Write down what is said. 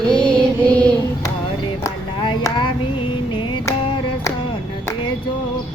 લીધી. અરે વાલા, આવીને દર્શન દેજો.